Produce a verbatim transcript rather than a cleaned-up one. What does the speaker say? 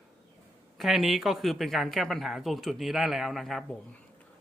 แค่นี้ก็คือเป็นการแก้ปัญหาตรงจุดนี้ได้แล้วนะครับผม